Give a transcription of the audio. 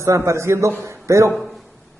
Están apareciendo, pero.